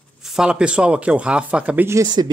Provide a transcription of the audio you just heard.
Fala pessoal, aqui é o Rafa. Acabei de receber